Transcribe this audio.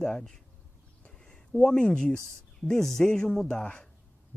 O homem diz: desejo mudar.